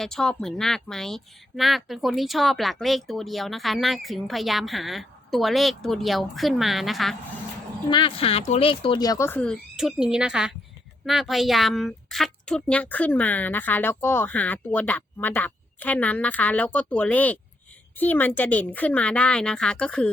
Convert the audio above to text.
จะชอบเหมือนนาคไหม นาคเป็นคนที่ชอบหลักเลขตัวเดียวนะคะ นาคถึงพยายามหาตัวเลขตัวเดียวขึ้นมานะคะ นาคหาตัวเลขตัวเดียวก็คือชุดนี้นะคะ นาคพยายามคัดชุดเนี้ยขึ้นมานะคะ แล้วก็หาตัวดับมาดับแค่นั้นนะคะ แล้วก็ตัวเลข ที่มันจะเด่นขึ้นมาได้นะคะ ก็คือ